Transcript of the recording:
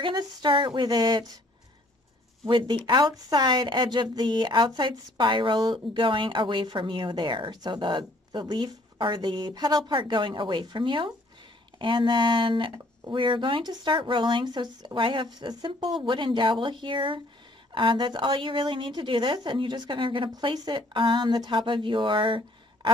We're going to start with it with the outside edge of the outside spiral going away from you there. So the leaf or the petal part going away from you. And then we're going to start rolling. So I have a simple wooden dowel here. That's all you really need to do this, and you're just going to place it on the top of your